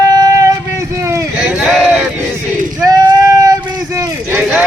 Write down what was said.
BC! Jai BC! Jai BC!